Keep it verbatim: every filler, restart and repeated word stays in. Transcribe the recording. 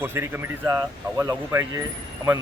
कोश्यारी कमिटीचा अहवाल लागू पाहिजे. आम्हाला.